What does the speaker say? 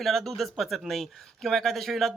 पिल्लाला दूधच पचत नाही किंवा एखाद्या शेळीला.